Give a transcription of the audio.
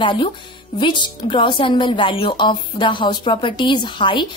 Value, which gross annual value of the house property is high.